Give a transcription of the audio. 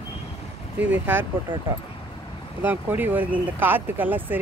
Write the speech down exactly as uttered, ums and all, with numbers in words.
இது hair potato. அதான் கொடி வருது. இந்த காற்றுக்கெல்லாம் சரி.